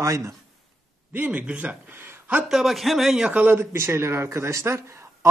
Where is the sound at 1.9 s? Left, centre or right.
Right.